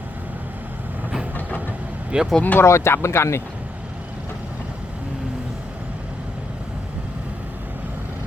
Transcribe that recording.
เดี๋ยวผมรอจับเหมือนกันนี่